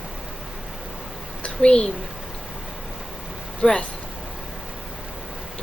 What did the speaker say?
Cream, breath.